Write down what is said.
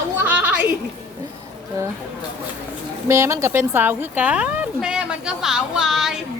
วาย เออแม่มันก็เป็นสาวคือกัน แม่มันก็สาววาย